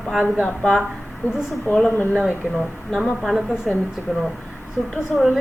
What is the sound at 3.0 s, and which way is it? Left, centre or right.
Speech, centre.